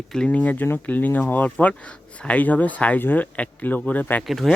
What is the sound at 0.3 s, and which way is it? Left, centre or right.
Speech, left.